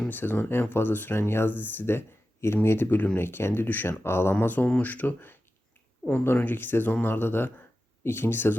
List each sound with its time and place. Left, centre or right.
0.1 s speech: left
4.4 s speech: left